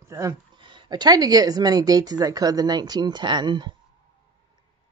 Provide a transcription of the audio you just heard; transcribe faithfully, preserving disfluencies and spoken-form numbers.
Um, I tried to get as many dates as I could, the nineteen ten.